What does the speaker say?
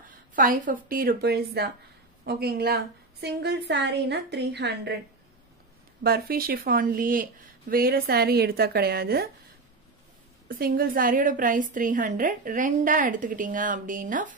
550 rupees தான். ஓகேங்களா? Single சாரீனா 300. Barfi ஷிஃபான்லேயே வேறு சாரீ எடுத்தால் கிடையாது. சிங்கிள் சாரியோட ப்ரைஸ் 300. ரெண்டாக எடுத்துக்கிட்டீங்க அப்படின்னா.